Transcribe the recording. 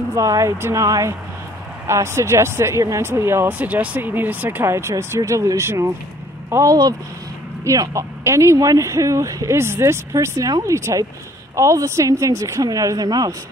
Lie, deny, suggest that you're mentally ill, suggest that you need a psychiatrist, you're delusional. All of, you know, anyone who is this personality type, all the same things are coming out of their mouth.